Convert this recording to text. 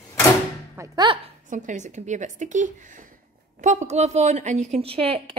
Like that. Sometimes it can be a bit sticky. Pop a glove on and you can check.